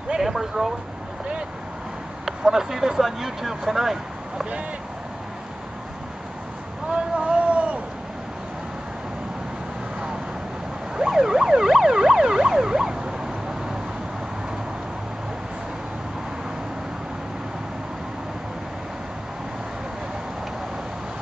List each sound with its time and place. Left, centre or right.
0.1 s speech: centre
2.2 s speech: centre
6.9 s boat: right
11.0 s emergency vehicle: centre